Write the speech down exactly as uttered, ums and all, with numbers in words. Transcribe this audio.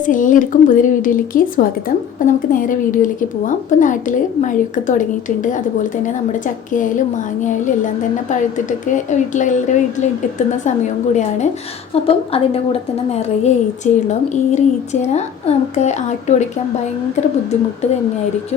എല്ലാവർക്കും പുതിയൊരു വീഡിയോയിലേക്ക് സ്വാഗതം. അപ്പോൾ നമുക്ക് നേരെ വീഡിയോയിലേക്ക് പോവാം. അപ്പോൾ നാട്ടിൽ മഴയൊക്കെ തുടങ്ങിയിട്ടുണ്ട്. അതുപോലെ തന്നെ നമ്മുടെ ചക്കയായാലും മാങ്ങയായാലും എല്ലാം തന്നെ പഴുത്തിട്ടൊക്കെ വീട്ടിലെല്ലാവരുടെ വീട്ടിൽ എത്തുന്ന സമയവും കൂടിയാണ്. അപ്പം അതിന്റെ കൂടെ തന്നെ നിറയെ ഈച്ചയുണ്ടാവും. ഈ ഒരു ഈച്ചേനെ നമുക്ക് ആട്ടോടിക്കാൻ ഭയങ്കര ബുദ്ധിമുട്ട് തന്നെയായിരിക്കും.